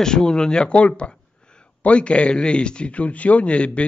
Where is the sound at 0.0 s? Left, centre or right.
Centre.